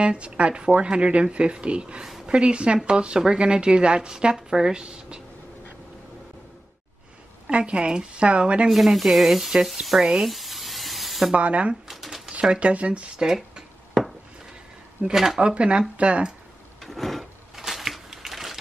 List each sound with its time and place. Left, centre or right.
0.0 s a woman's voice: right
7.4 s a woman's voice: right
8.6 s speech: centre
10.2 s a sound: centre
11.3 s a woman's voice: right
11.9 s shuffling cards: centre
12.3 s speech: right
15.0 s speech: centre
15.4 s a woman's voice: right
16.8 s a sound: centre